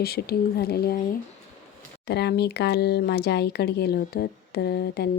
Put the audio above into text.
Shooting झालेली आहे. तर आम्ही काल माझ्या आईकडे गेलो होतो, तर त्यांनी.